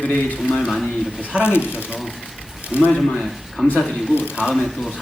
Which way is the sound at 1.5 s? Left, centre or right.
Left.